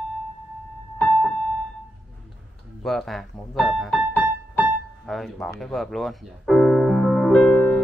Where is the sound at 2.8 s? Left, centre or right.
Centre.